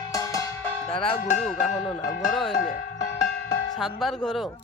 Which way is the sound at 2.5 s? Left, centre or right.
Left.